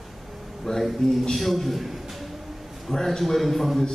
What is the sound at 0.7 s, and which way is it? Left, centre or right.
Speech, centre.